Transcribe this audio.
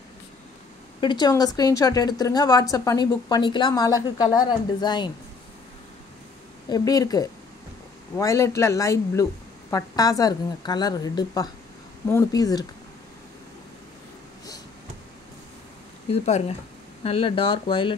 பிடிச்சவங்க ஸ்க்ரீன்ஷாட் எடுத்துருங்க, வாட்ஸ்அப் பண்ணி புக் பண்ணிக்கலாம். அழகு colour and design எப்படி இருக்குது? வயலட்டில் லைட் ப்ளூ பட்டாசாக இருக்குங்க கலர். எடுப்பா 3 பீஸ் இருக்குது. இது பாருங்கள், நல்ல டார்க் வயலட்.